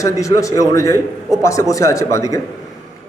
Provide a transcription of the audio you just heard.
দিয়েছিল সে অনুযায়ী ও পাশে বসে আছে বাঁদিকে।